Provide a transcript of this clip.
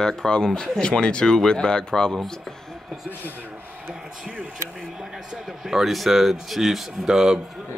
Back problems, 22 with back problems. Already said Chiefs, dub.